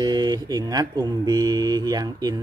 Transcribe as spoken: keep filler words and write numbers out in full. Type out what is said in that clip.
Ingat, umbi yang ini.